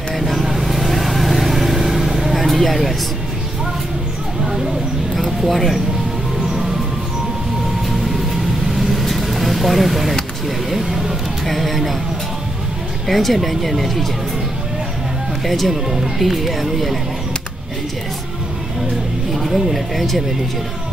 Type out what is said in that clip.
Enter ဒါ nearest ဒါ quadrant ဒါ quadrant quadrant ကိုထိလိုက်တယ်။ Enter တန်းချက်တန်းချက်နဲ့ထိချင်တာဟောတန်းချက်မပေါ်ဘူး TAN လို့ရိုက်လိုက်မယ်တန်းချက်ဒီဘက်ကိုလည်းတန်းချက်ပဲလုပ်ချင်တာ။